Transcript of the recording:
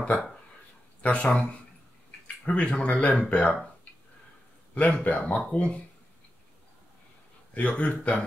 Että tässä on hyvin semmoinen lempeä maku. Ei ole yhtään.